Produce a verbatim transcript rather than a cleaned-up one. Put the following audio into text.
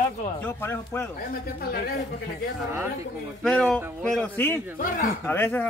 Yo parejo puedo. Pero, pero sí, a veces.